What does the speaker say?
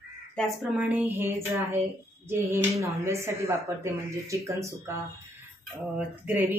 त्याचप्रमाणे हे जे आहे, जे हे मी नॉनव्हेजसाठी वापरते, म्हणजे चिकन सुका, ग्रेव्ही.